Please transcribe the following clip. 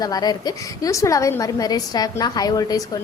வர இருக்குது. யூஸ்ஃபுல்லாகவே இந்த மாதிரி மெரேஜ் ட்ராக்னா ஹை வோல்டேஜ் கொண்டு.